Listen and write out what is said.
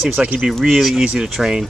Seems like he'd be really easy to train.